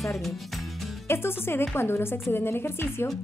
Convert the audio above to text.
Bien. Esto sucede cuando uno se excede en el ejercicio.